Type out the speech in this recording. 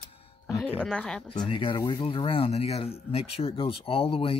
I hate when that happens. So then you got to wiggle it around. Then you got to make sure it goes all the way